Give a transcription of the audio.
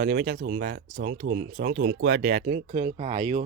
อนนี้มันจักทุ่มวะ 2 ทุ่ม 2 ทุ่มกว่า แดดยังเคิ่งฟ้าอยู่